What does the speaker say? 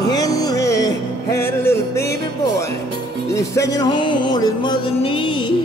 Henry had a little baby boy. He was sitting home on his mother's knee.